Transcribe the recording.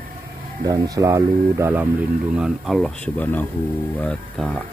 dan selalu dalam lindungan Allah Subhanahu wa Ta'ala.